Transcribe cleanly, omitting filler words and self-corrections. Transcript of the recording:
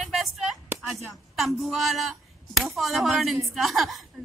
Best है। अच्छा। Tambuwala. Go follow her on Insta.